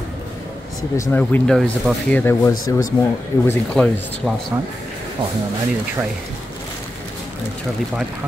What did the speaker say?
See, there's no windows above here. It was enclosed last time. Oh, hang on, I need a tray. I totally bypassed.